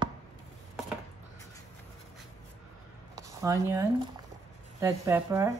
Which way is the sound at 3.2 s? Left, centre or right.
Centre.